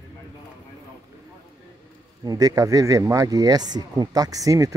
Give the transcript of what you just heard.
Um DKV Vemag S com taxímetro.